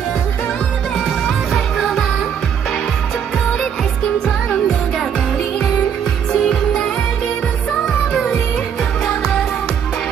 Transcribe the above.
달콤한 초콜릿 아이스크림처럼 녹아버리는 지금 내 기분 so lovely. 깜깜한.